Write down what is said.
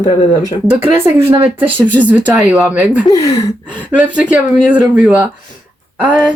Naprawdę dobrze. Do kresek już nawet też się przyzwyczaiłam, jakby lepszych ja bym nie zrobiła. Ale